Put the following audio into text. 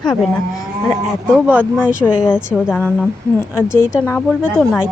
খাবে না। আর এত বদমাইশ হয়ে গেছে ও, জানো না, যেইটা না বলবে তো নাই।